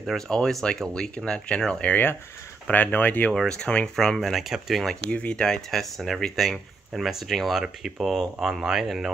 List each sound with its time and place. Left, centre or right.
0.3 s speech: centre
2.7 s speech: left
3.4 s speech: centre
5.1 s speech: left; by 9.1 s centre